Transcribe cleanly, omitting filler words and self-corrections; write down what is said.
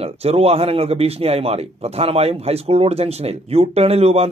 ചെറുവാഹനങ്ങൾക്ക് ഭീഷണിയായി മാറി. പ്രധാനമായും high school road ജംഗ്ഷനിൽ യു ടേണിൽ.